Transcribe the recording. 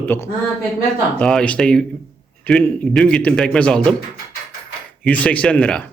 Unuttuk. Ha, pekmez de al. Daha işte dün gittim pekmez aldım. 180 lira.